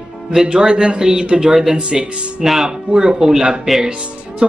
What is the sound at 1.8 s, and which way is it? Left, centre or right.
Speech, right.